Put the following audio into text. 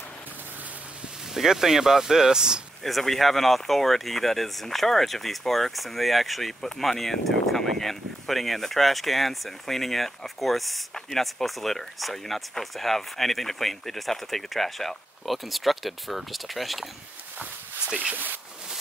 The good thing about this is that we have an authority that is in charge of these parks, and they actually put money into coming and putting in the trash cans and cleaning it. Of course, you're not supposed to litter, so you're not supposed to have anything to clean. They just have to take the trash out. Well constructed for just a trash can station.